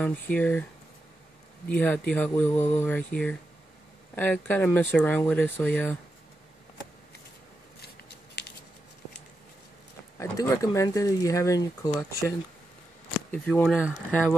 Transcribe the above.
Down here, you have the Hot Wheels logo right here. I kind of mess around with it, so yeah. I do recommend it if you have it in your collection. If you want to have